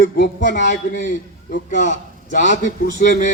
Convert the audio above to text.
గొప్ప నాయకుని యొక్క జాతి పురుషులమే.